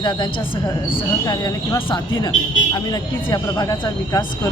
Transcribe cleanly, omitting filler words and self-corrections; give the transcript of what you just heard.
दादांच्या सहकार्याने किंवा साथीनं आम्ही नक्कीच या प्रभागाचा विकास करू.